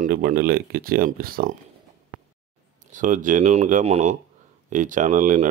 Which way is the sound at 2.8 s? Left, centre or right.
Right.